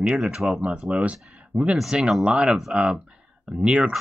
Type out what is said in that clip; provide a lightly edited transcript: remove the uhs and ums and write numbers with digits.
Near the 12-month lows. We've been seeing a lot of near